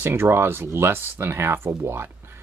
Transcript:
This thing draws less than half a watt.